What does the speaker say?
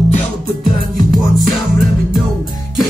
Caliper done, you want some, let me know.